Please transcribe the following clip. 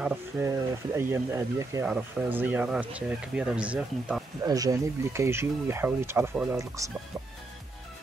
في الأيام العادية كيعرف زيارات كبيرة بزاف من طرف الأجانب اللي كيجيو ويحاولوا يتعرفوا على هذه القصبة.